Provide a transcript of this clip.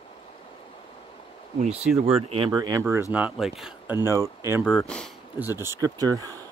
When you see the word amber, amber is not like a note. Amber is a descriptor.